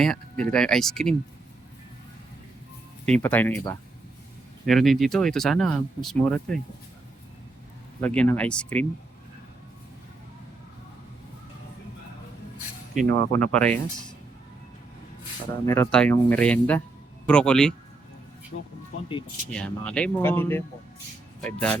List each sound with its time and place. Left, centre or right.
0.0 s speech: centre
3.1 s speech: centre
8.0 s speech: centre
13.1 s speech: centre
15.6 s speech: centre
18.5 s speech: left
19.5 s speech: centre